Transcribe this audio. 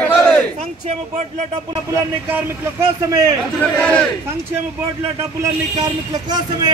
సంక్షేమ బోర్డుల డబ్బులన్నీ కార్మికుల కోసమే. సంక్షేమ బోర్డుల డబ్బులన్నీ కార్మికుల కోసమే.